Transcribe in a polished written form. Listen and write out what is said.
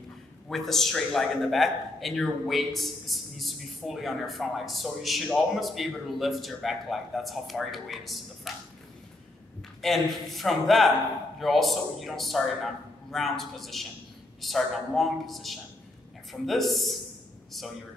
With a straight leg in the back, and your weight needs to be fully on your front leg. So you should almost be able to lift your back leg. That's how far your weight is to the front. And from that, you don't start in a round position. You start in a long position. And from this, so you're